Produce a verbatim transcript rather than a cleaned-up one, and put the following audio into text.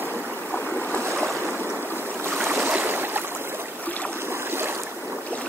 (no speech)